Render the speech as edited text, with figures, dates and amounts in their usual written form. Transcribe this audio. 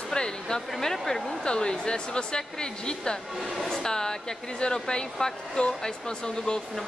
Para ele. Então a primeira pergunta, Luiz, é se você acredita que a crise europeia impactou a expansão do golfe no